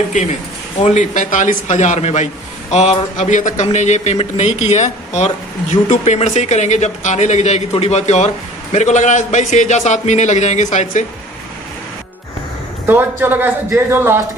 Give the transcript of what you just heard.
के में, ओनली 45,000 में भाई। और अभी तक हमने ये पेमेंट नहीं की है और यूट्यूब पेमेंट से ही करेंगे जब आने लग जाएगी थोड़ी बहुत। और मेरे को लग रहा है भाई 6 या 7 महीने लग जाएंगे शायद से। तो चलो गाइस, ये जो लास्ट।